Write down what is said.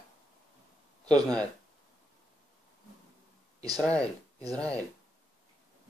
Кто знает? Израиль, Израиль.